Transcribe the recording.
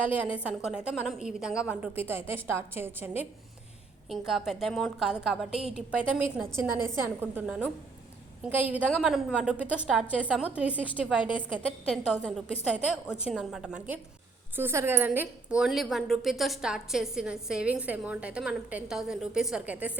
అనేసి అనుకొని అయితే మనం ఈ విధంగా 1 రూపీతో అయితే స్టార్ట్ చేయొచ్చండి. ఇంకా పెద్ద అమౌంట్ కాదు కాబట్టి ఈ టిప్ అయితే మీకు నచ్చిందనేసి అనుకుంటున్నాను. ఇంకా ఈ విధంగా మనం 1 రూపీతో స్టార్ట్ చేసాము. 365 డేస్కి అయితే 10,000 రూపీస్తో అయితే వచ్చిందనమాట మనకి. చూసారు కదండి, ఓన్లీ 1 రూపీతో స్టార్ట్ చేసిన సేవింగ్స్ అమౌంట్ అయితే మనం 10,000 రూపీస్ వరకు అయితే.